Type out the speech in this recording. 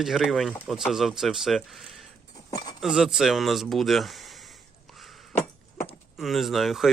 Гривень. Оце за це все. За це у нас буде. Не знаю, хай.